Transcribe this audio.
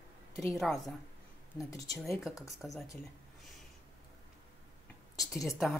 Три раза на три человека, как сказать, или 400 грамм.